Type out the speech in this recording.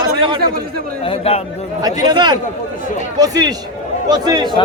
3000 25 25।